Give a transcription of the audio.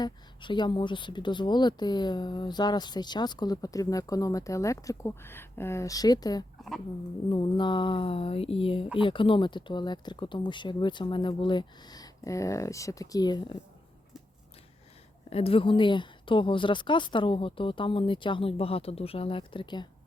Що я можу собі дозволити зараз, в цей час, коли потрібно економити електрику, шити, ну, і економити ту електрику, тому що якби це в мене були ще такі двигуни того зразка старого, то там вони тягнуть багато дуже електрики.